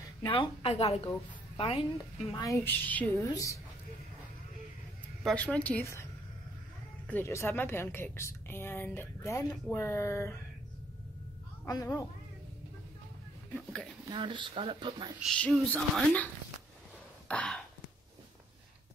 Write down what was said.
Now I gotta go find my shoes, brush my teeth, because I just had my pancakes, and then we're on the roll. Okay, now I just gotta put my shoes on.